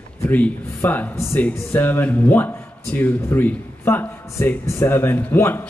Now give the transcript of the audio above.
3, 5, 6, 7, 1, 2, 3, 5, 6, 7, 1.